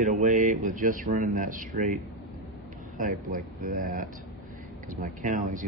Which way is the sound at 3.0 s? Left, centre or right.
Right.